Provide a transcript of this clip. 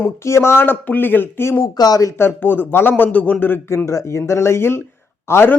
முக்கியமான புள்ளிகள் திமுகவில் தற்போது வலம் வந்து கொண்டிருக்கின்ற இந்த நிலையில் அருண்.